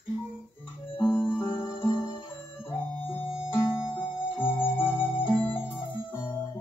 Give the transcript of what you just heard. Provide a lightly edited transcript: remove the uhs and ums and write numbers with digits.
(no speech)